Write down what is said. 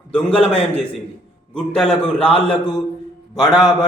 దొంగలమయం చేసింది. గుట్టలకు రాళ్లకు బడా.